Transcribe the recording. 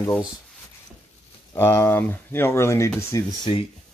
Handles. You don't really need to see the seat.